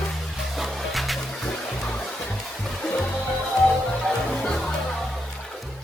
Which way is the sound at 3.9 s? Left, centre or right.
Centre.